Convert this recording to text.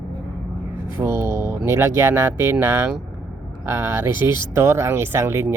So nilagyan natin ng resistor ang isang linya.